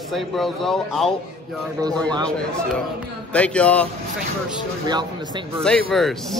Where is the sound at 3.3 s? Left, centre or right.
Centre.